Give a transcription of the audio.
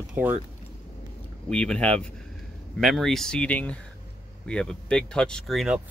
Support. We even have memory seating. We have a big touchscreen up